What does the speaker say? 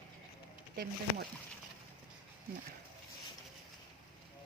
เต็มไปหมด เนี่ย